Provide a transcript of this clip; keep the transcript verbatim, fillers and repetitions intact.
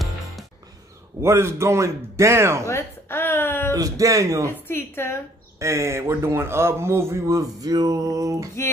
What is going down? What's up? It's Daniel. It's Tita. And we're doing a movie review. Yeah.